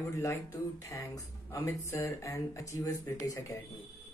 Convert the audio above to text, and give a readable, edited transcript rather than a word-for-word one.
I would like to thank Amit sir and Achievers British Academy.